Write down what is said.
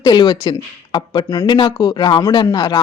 తెలివచ్చింది. అప్పటి నుండి నాకు రాముడన్నా,